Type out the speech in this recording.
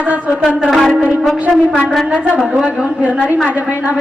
माझा स्वतंत्र वारकरी पक्ष, मी पांडुरंगाचा भगवा घेऊन फिरणारी माझ्या बहिणा.